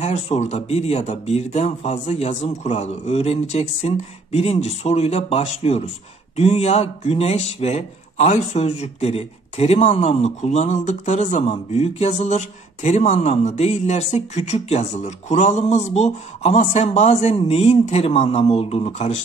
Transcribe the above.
Her soruda bir ya da birden fazla yazım kuralı öğreneceksin. Birinci soruyla başlıyoruz. Dünya, güneş ve ay sözcükleri terim anlamlı kullanıldıkları zaman büyük yazılır. Terim anlamlı değillerse küçük yazılır. Kuralımız bu ama sen bazen neyin terim anlamı olduğunu karıştırırsın.